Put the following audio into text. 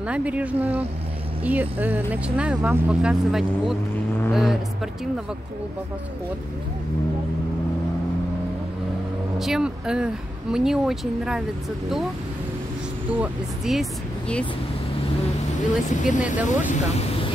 Набережную и начинаю вам показывать от спортивного клуба «Восход». Чем мне очень нравится то, что здесь есть велосипедная дорожка.